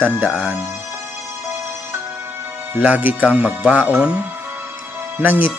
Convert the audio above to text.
Tandaan, lagi kang magbaon ng ngiti.